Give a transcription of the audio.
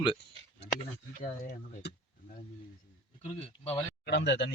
கிடந்த தண்ணி.